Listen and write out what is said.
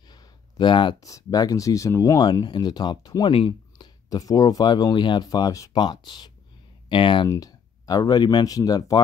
That back in season 1, in the top 20, the 405 only had 5 spots. And I already mentioned that.